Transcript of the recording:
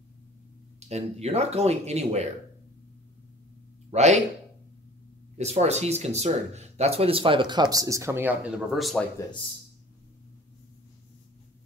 And you're not going anywhere, right? As far as he's concerned. That's why this Five of Cups is coming out in the reverse like this.